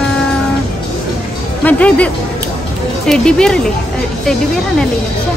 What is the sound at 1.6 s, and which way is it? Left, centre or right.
A woman's voice, centre.